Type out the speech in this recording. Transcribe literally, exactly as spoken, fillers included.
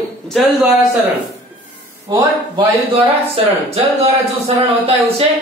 जल द्वारा क्षरण और वायु द्वारा क्षरण। जल द्वारा जो क्षरण होता है उसे।